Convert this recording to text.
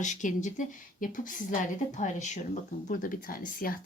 Gelince de yapıp sizlerle de paylaşıyorum. Bakın burada bir tane siyah.